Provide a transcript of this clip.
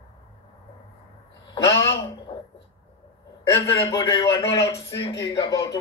Now, everybody, you are not out thinking about.